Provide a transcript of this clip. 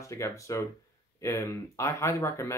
Episode. I highly recommend.